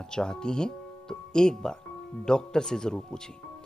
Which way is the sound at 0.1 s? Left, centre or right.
Left.